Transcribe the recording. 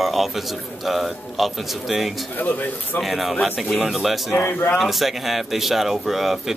Our offensive things, and I think we learned a lesson. In the second half, they shot over